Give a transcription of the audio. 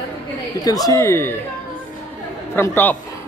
You can see from top.